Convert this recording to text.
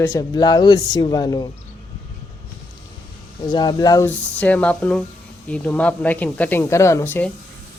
છે બ્લાઉઝ સીવવાનું. આ બ્લાઉઝ છે માપનું, એનું માપ નાખીને કટિંગ કરવાનું છે.